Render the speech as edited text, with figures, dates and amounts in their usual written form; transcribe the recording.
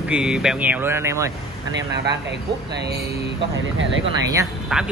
Kỳ bèo nghèo luôn anh em ơi. Anh em nào đang cày cuốc này có thể liên hệ lấy con này nhá. 8 triệu.